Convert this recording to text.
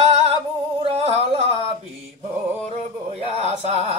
रहल विभोर गोयासा।